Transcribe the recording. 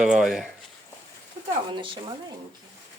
Куди воно ще маленьке?